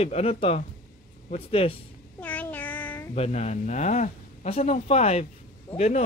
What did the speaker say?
Ano to? What's this? Nana. Banana. Asan ang 5? Ganon.